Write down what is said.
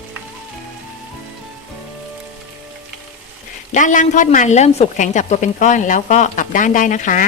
ด้านล่างทอดมันเริ่มสุกแข็งจับตัวเป็นก้อนแล้วก็กลับด้านได้นะคะ